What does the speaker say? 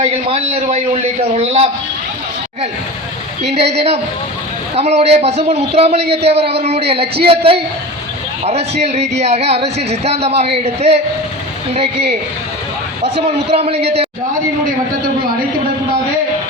மாநில நிர்வாகிகள் உள்ளிட்டவர்கள் எல்லாம் இன்றைய தினம் நம்மளுடைய பசும்பொன் முத்துராமலிங்க தேவர் அவர்களுடைய லட்சியத்தை அரசியல் ரீதியாக அரசியல் சித்தாந்தமாக எடுத்து இன்றைக்கு பசும்பொன் முத்துராமலிங்க தேவர் ஜாதியினுடைய வட்டத்திற்குள் அடைத்து விடக்கூடாது.